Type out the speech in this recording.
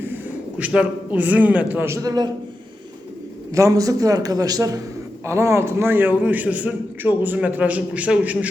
Kuşlar uzun metrajlıdırlar. Damızlıktır arkadaşlar. Alan altından yavru uçursun. Çok uzun metrajlı kuşlar uçmuş.